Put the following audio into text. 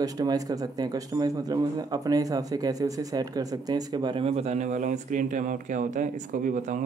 Customise कर सकते हैं। कस्टमाइज़ मतलब अपने हिसाब से कैसे उसे सेट कर सकते हैं, इसके बारे में बताने वाला हूँ। Screen time out क्या होता है इसको भी बताऊँगा।